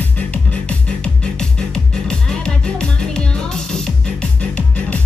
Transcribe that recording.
来，目睭毋通闭哦。